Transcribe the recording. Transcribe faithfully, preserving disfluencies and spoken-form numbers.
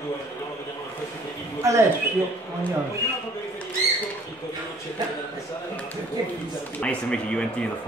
Alessio Magnano. Ma io invece i juventini sono.